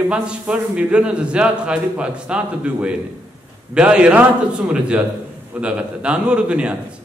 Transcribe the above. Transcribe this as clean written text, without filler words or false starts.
تقریبا 6 میلیونه زیات خالي پاکستان ته دوی ویلي، بیا ایران ته څومره زیات و دغه ته دا نور دنیا ته.